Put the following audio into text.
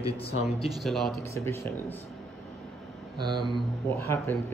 Did some digital art exhibitions. What happened?